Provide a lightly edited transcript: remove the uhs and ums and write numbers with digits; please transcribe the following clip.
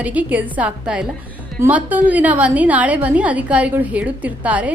ಕೆಲಸ ಆಗ್ತಾ ಇಲ್ಲ. ಮತ್ತೊಂದು ದಿನ ಬನ್ನಿ, ನಾಳೆ ಬನ್ನಿ, ಅಧಿಕಾರಿಗಳು ಹೇಳುತ್ತಿರ್ತಾರೆ.